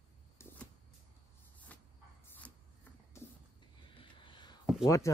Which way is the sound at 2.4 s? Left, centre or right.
Centre.